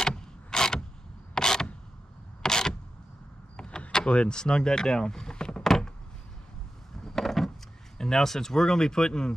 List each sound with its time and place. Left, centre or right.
0.0 s mechanisms: centre
1.3 s camera: centre
3.5 s power windows: left
3.9 s speech: left
7.0 s a sound: centre
8.0 s speech: centre